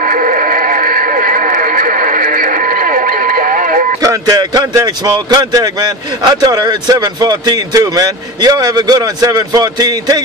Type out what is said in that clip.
Contact, contact, Smoke, contact, man. I thought I heard 714 too, man. Y'all have a good one, 714. Take